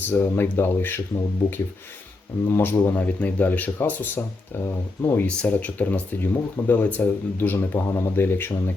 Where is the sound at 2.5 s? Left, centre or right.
Left.